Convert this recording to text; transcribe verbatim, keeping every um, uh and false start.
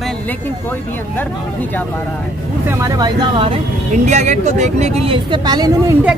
रहे हैं, लेकिन कोई भी अंदर नहीं जा पा रहा है। दूर से हमारे भाई साहब आ रहे हैं इंडिया गेट को देखने के लिए। इससे पहले इन्होंने इंडिया।